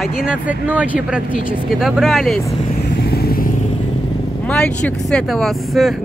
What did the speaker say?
11 ночи практически добрались. Мальчик с этого, с